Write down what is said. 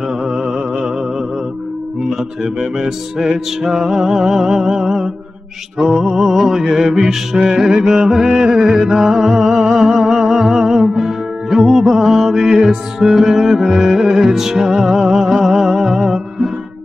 Na tebe me seća, što je više gledam, ljubav je sve veća.